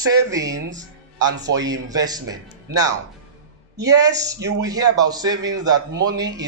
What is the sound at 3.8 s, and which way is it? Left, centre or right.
Music, centre.